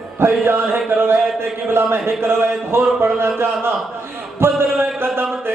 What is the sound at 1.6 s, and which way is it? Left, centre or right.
Speech, right.